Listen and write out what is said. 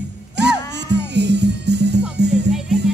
ใช่ บอกเปลี่ยนใจได้ไง